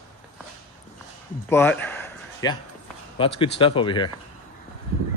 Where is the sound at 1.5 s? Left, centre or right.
Centre.